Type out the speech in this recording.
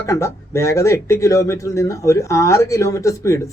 വേഗത 8 കിലോമീറ്ററിൽ നിന്ന് ഒരു 6 കിലോമീറ്റർ സ്പീഡ്.